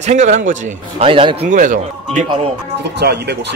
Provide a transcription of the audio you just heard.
생각을 한 거지. 아니, 나는 궁금해서. 이게 바로 구독자 250.